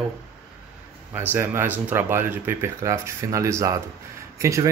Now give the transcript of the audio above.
Mas é mais um trabalho de papercraft finalizado. Quem tiver